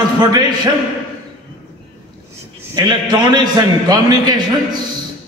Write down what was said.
Transportation, electronics and communications.